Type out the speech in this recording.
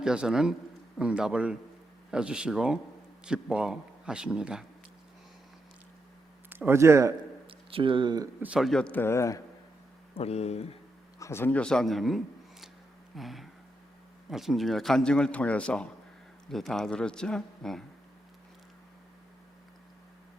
하나님께서는 응답을 해주시고 기뻐하십니다. 어제 주일 설교 때 우리 하선 교사님 말씀 중에 간증을 통해서 우리 다 들었죠? 네.